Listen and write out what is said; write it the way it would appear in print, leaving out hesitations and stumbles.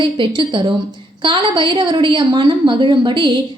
பெற்றுத்தரும். கால பைரவருடைய மனம் மகிழும்படி.